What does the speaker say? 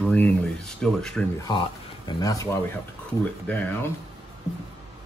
Still extremely hot, and that's why we have to cool it down.